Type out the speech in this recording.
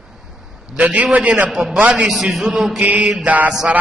د دې وجې نه په بعضې څیزونو کې د اثرات.